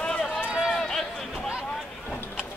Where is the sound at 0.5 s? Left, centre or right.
Centre.